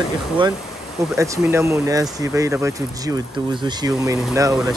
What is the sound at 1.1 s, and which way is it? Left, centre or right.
Speech, centre.